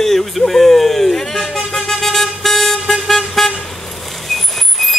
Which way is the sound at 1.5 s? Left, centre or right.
Centre.